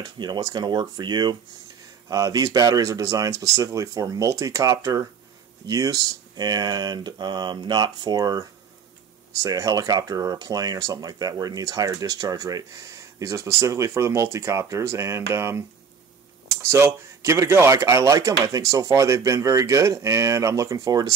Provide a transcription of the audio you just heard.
You know, what's going to work for you. These batteries are designed specifically for multicopter use and not for, say, a helicopter or a plane or something like that where it needs higher discharge rate. These are specifically for the multicopters, and so give it a go. I like them. I think so far they've been very good, and I'm looking forward to